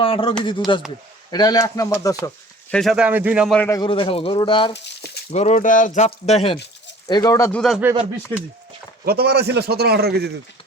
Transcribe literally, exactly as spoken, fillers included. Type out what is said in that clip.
আঠারো কেজি দুধ আসবে। এটা হলো এক নম্বর দর্শক। সেই সাথে আমি দুই নম্বর একটা গরু দেখাবো। গরুটার গরুটার জাত দেখেন, এই গরুটার দুধ আসবে এবার বিশ কেজি। গতবার ছিল সতেরো আঠারো কেজি দুধ।